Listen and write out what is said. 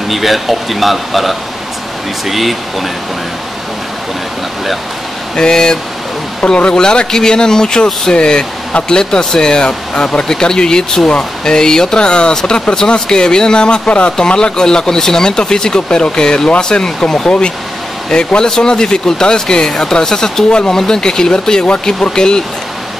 Nivel optimal para seguir con la pelea. Por lo regular aquí vienen muchos atletas a practicar jiu-jitsu y otras personas que vienen nada más para tomar el acondicionamiento físico, pero que lo hacen como hobby. ¿Cuáles son las dificultades que atravesaste tú al momento en que Gilberto llegó aquí? Porque él